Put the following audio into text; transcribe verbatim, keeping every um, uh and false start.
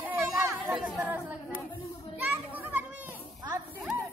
Jangan.